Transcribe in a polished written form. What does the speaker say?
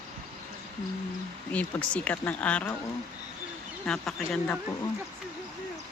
Yung pagsikat ng araw, oh. Napakaganda po, oh.